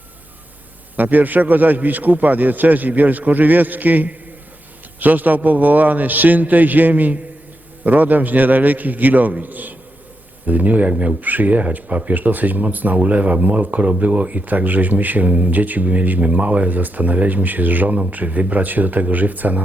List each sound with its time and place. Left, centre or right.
0.9 s speech: right